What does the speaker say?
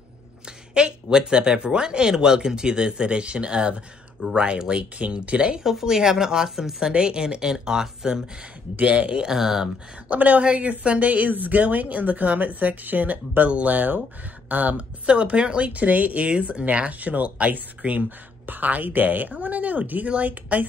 Hey, what's up everyone, and welcome to this edition of Riley King Today. Hopefully you have an awesome Sunday and an awesome day. Let me know how your Sunday is going in the comment section below. So apparently today is National Ice Cream Pie Day. I want to know, do you like ice